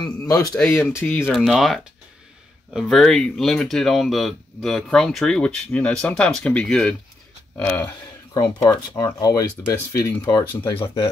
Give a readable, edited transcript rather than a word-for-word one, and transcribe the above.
Most AMTs are not. Very limited on the chrome tree, which, you know, sometimes can be good. Chrome parts aren't always the best fitting parts and things like that.